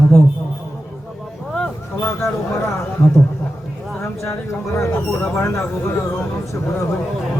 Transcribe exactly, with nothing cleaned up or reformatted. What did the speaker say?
કલાકારો મારા, કર્મચારીઓ મારા, કપૂર રબારના ગોગરના રોમ છે બરાબર.